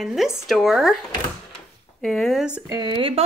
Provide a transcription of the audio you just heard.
And this door is a